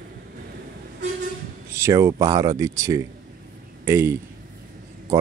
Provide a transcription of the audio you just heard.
সেও পাহারা দিচ্ছে এই।